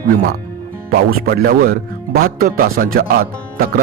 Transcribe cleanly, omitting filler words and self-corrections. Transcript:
विमा. पाऊस पडल्यावर 72 तासांच्या आत तक्रार.